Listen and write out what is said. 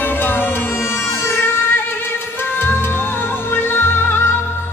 ใครเฝ้า ลอง